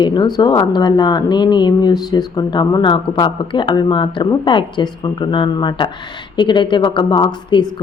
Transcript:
So అందువల్ల నేను ఏం యూస్ చేసుకుంటామో నాకు పాపకి అవి మాత్రము ప్యాక్ చేసుకుంటున్నాను అనమాట. ఇక్కడైతే ఒక బాక్స్ తీసుకున్నాను.